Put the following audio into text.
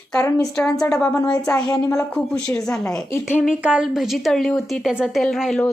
कारण मिस्टरांचा डबा बनवायचा आहे आणि मला खूप उशीर झाला आहे. इथे मी काल भजी तळली होती, त्याचं तेल राहिलं.